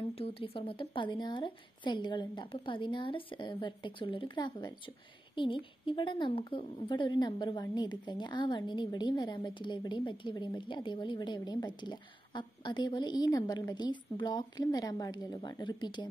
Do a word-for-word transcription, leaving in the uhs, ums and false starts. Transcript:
Two three four മൊത്തം പതിനാറ് സെല്ലുകളുണ്ട്. അപ്പോൾ പതിനാറ് വെർട്ടെക്സ് ഉള്ളൊരു ഗ്രാഫ് വരച്ചു. ഇനി ഇവിടെ നമുക്ക് ഇവിടെ ഒരു നമ്പർ വൺ എഴുതി കഴിഞ്ഞാൽ ആ വണ്ണിന് ഇവിടെയും വരാൻ പറ്റില്ല, ഇവിടെയും പറ്റില്ല, ഇവിടെയും പറ്റില്ല, അതേപോലെ ഇവിടെ എവിടെയും പറ്റില്ല. അതേപോലെ ഈ നമ്പറിലും പറ്റില്ല, ഈ ബ്ലോക്കിലും വരാൻ പാടില്ലല്ലോ വൺ റിപ്പീറ്റ് ചെയ്യാൻ.